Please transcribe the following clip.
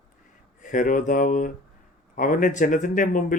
ഹെരോദാവ് അവനെ ജനത്തിന്റെ മുമ്പിൽ.